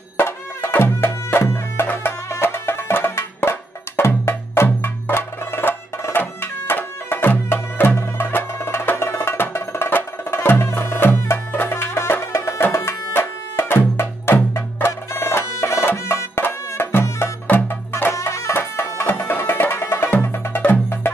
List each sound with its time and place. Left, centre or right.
0.2 s music: left
18.1 s music: left
18.5 s music: left
20.1 s music: left